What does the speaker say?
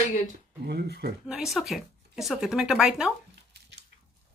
Good. No, it's okay. It's okay. তুমি একটা byte নাও।